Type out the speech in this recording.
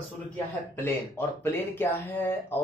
शुरू किया है प्लेन, और प्लेन क्या है?